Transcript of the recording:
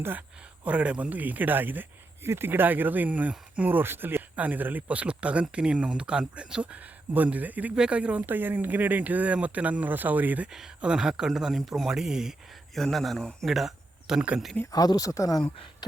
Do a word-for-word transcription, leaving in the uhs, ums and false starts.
ಹೊರಗಡೆ ಬಂದು ಈ ಗಿಡ ಆಗಿದೆ. ಈ ರೀತಿ ಗಿಡ ಆಗಿರೋದು ಇನ್ನು ಮೂರು ವರ್ಷದಲ್ಲಿ ನಾನು ಇದರಲ್ಲಿ ಫಸಲು ತಗೊಂತೀನಿ ಅನ್ನೋ ಒಂದು ಕಾನ್ಫಿಡೆನ್ಸು ಬಂದಿದೆ. ಇದಕ್ಕೆ ಬೇಕಾಗಿರುವಂಥ ಏನು ಇಂಗ್ರೀಡಿಯೆಂಟ್ ಇದೆ ಮತ್ತು ನನ್ನ ರಸಾವರಿ ಇದೆ, ಅದನ್ನು ಹಾಕ್ಕೊಂಡು ನಾನು ಇಂಪ್ರೂವ್ ಮಾಡಿ ಇದನ್ನು ನಾನು ಗಿಡ ತಂದ್ಕೊಂತೀನಿ. ಆದರೂ ಸತ ನಾನು.